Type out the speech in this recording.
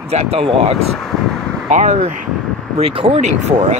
that the logs are recording for us.